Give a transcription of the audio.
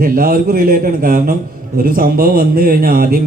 എല്ലാവർക്കും റിലേറ്റ് ആണ്. കാരണം ഒരു സംഭവം വന്നു കഴിഞ്ഞാൽ ആദ്യം.